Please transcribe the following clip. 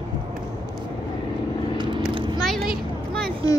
Miley, come on.